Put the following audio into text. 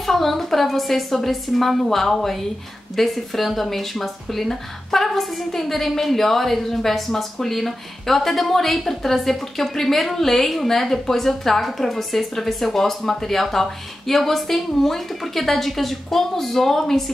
Falando para vocês sobre esse manual aí, Decifrando a Mente Masculina, para vocês entenderem melhor aí do universo masculino. Eu até demorei para trazer, porque eu primeiro leio, né, depois eu trago para vocês para ver se eu gosto do material e tal. E eu gostei muito porque dá dicas de como os homens se